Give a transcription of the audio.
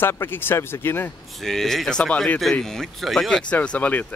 Sabe pra que que serve isso aqui, né? Sei, essa valeta aí. Muito isso aí, pra que que serve essa valeta?